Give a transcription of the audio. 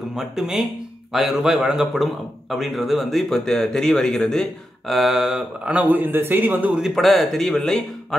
மட்டுமே 1000 ரூபாய் வழங்கப்படும் அப்படின்றது வந்து இப்போ தெரிய வருகிறது. ஆனால் இந்த செய்தி வந்து உறுதிப்பட தெரியவில்லை.